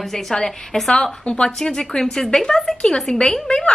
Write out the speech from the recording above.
Gente, olha, é só um potinho de cream cheese bem basiquinho, assim, bem, bem.